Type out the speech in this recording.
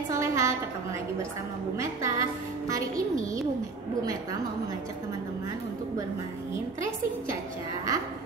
Soleha, ketemu lagi bersama Bu Meta. Hari ini Bu Meta mau mengajak teman-teman untuk bermain tracing Caca.